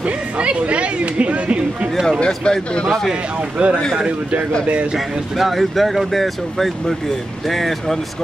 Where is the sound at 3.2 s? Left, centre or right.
Right.